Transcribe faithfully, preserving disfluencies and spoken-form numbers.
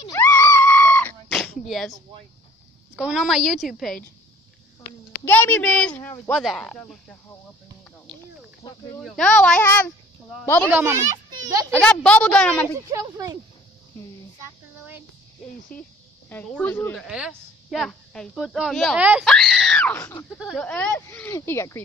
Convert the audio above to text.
Yes. It's going on my YouTube page. Gaby Biz, what that? No, I have bubblegum on my. I got bubblegum on my page. Channel's name. Hmm. Yeah, you see? Hey. Lord with the S? Yeah. Hey. But um, the S. The S. He got creepy.